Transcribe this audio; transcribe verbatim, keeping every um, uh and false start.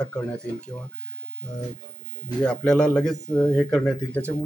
करण्यात येईल किंवा अ, म्हणजे आपल्याला लगेच हे करण्यात येईल. त्याच्यामुळे.